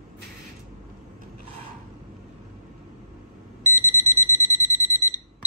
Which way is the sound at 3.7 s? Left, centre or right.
Centre.